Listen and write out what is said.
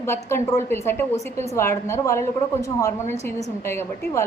Birth control pills అంటే OC pills వాడుతున్నారు, వాళ్ళలో కూడా కొంచెం హార్మోనల్ చేంజెస్ ఉంటాయి కాబట్టి.